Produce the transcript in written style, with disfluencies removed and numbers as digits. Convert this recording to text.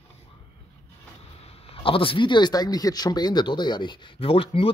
Aber das Video ist eigentlich jetzt schon beendet, oder Erich? Wir wollten nur